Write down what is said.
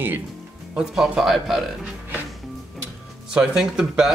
Let's pop the iPad in. So I think the best